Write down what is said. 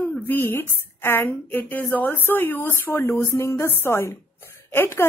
Weeds and it is also used for loosening the soil. It